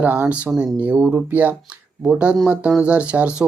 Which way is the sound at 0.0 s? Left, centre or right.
Right.